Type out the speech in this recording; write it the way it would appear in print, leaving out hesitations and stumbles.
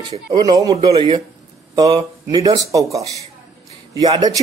છે. હવે નવો મુદ્દો લઈએ, નિદર્શ અવકાશ. યાદચ્છિક.